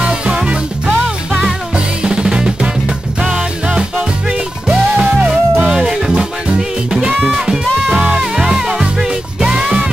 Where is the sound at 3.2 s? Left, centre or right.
Right.